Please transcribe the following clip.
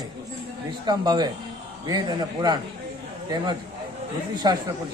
નિષ્કામ ભાવે વેદ અને પુરાણ તેમજ જ્યોતિષશાસ્ત્ર પણ.